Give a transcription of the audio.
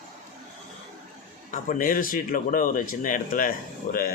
அப்போ நேரு ஸ்ட்ரீட்டில் கூட ஒரு சின்ன இடத்துல ஒரு